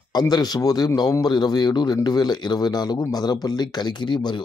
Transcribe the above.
అందరికి శుభోదయం. నవంబర్ 27, 2024 మదనపల్లి, కలికిరి మరియు